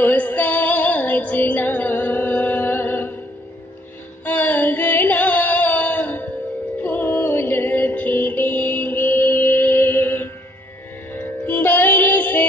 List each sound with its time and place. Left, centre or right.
0.0 s music: left
4.2 s music: left